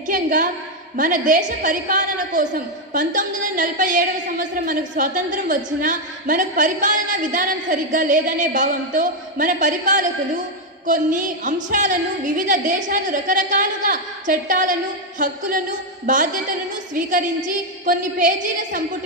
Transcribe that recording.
ముఖ్యంగా మన దేశ పరిపాలన కోసం 1947వ సంవత్సరం మనకు స్వాతంత్రం వచ్చినా మనకు పరిపాలనా విధానం సరిగ్గా లేదనే భావంతో మన పరిపాలకులు కొన్ని అంశాలను వివిధ దేశాలు రకరకాలుగా చట్టాలను, హక్కులను, బాధ్యతలను స్వీకరించి కొన్ని పేజీల సంపుటి.